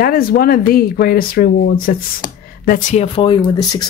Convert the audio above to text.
That is one of the greatest rewards that's here for you with the Six